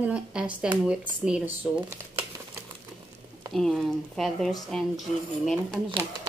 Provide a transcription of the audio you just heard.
S10 Whipped Snail Soap. Ayan, Feathers and GD. Meron, ano siya?